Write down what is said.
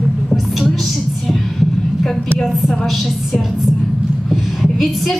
Вы слышите, как бьется ваше сердце? Ведь сердце.